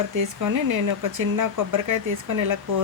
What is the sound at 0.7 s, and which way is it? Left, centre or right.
A woman's voice, right.